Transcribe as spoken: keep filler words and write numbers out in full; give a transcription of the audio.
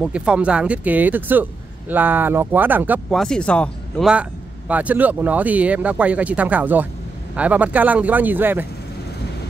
Một cái form dáng thiết kế thực sự là nó quá đẳng cấp, quá xịn sò, đúng không ạ? Và chất lượng của nó thì em đã quay cho các anh chị tham khảo rồi. Đấy, và mặt ca lăng thì các bác nhìn cho em này.